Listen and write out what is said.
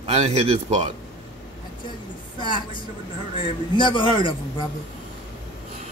I didn't hear this part. I tell you the facts. Never heard of him, brother.